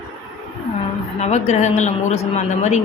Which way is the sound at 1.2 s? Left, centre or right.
Left.